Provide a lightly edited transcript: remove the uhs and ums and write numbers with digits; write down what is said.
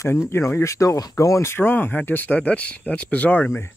And, you know, you're still going strong. That's bizarre to me.